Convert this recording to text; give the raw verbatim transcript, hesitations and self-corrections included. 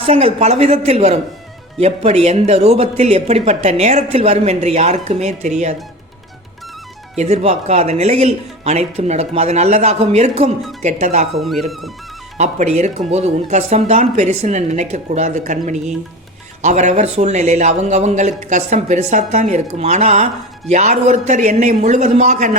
கஷ்டங்கள் பலவிதத்தில் வரும். எப்படி, எந்த ரூபத்தில், எப்படிப்பட்ட நேரத்தில் வரும் என்று யாருக்குமே தெரியாது. எதிர்பார்க்காத நிலையில் அனைத்தும் நடக்கும். அது நல்லதாகவும் இருக்கும், கெட்டதாகவும் இருக்கும். அப்படி இருக்கும்போது உன் கஷ்டம்தான் பெருசுன்னு நினைக்கக்கூடாது கண்மணியே. அவரவர் சூழ்நிலையில் அவங்க அவங்களுக்கு கஷ்டம் பெருசாத்தான் இருக்கும். ஆனால் யார் ஒருத்தர் என்னை முழுவதுமாக